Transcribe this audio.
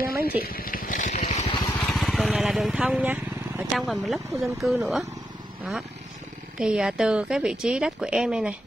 Nha mấy anh chị. Đường này là đường thông nha. Ở trong còn một lớp khu dân cư nữa. Đó. Thì từ cái vị trí đất của em này này.